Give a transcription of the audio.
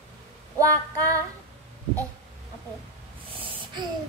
Waka apa ya?